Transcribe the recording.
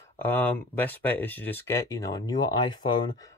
Best bet is to just get, you know, a newer iPhone.